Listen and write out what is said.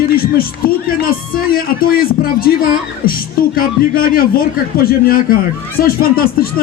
Mieliśmy sztukę na scenie, a to jest prawdziwa sztuka biegania w workach po ziemniakach. Coś fantastycznego.